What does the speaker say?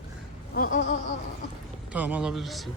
Aa, aa, aa. Tamam, alabilirsin.